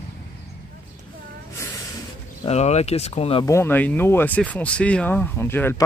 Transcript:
Alors là, qu'est-ce qu'on a? Bon, on a une eau assez foncée, hein. On dirait le